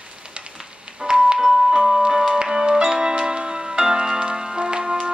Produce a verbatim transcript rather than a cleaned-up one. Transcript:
(no speech)